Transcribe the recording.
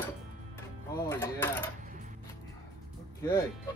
Oh yeah. Okay.